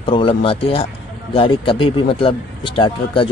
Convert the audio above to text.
Problem आती है। गाड़ी कभी भी मतलब स्टार्टर का जो।